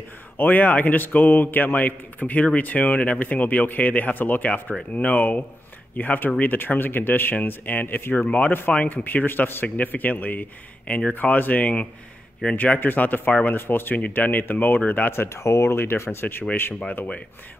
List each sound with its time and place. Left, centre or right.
0.4 s a man's voice: left
15.1 s speech: left
16.9 s a man's voice: left